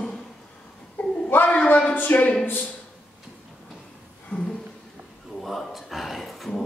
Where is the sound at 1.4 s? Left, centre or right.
Left.